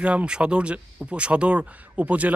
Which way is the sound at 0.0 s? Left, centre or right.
Right.